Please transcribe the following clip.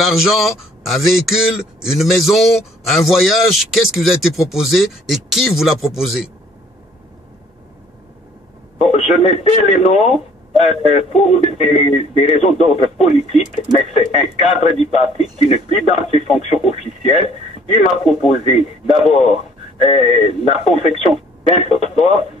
L'argent, un véhicule, une maison, un voyage, qu'est-ce qui vous a été proposé et qui vous l'a proposé? Bon, je mettais les noms pour des raisons d'ordre politique, mais c'est un cadre du parti qui n'est plus dans ses fonctions officielles. Il m'a proposé d'abord la confection d'un passeport.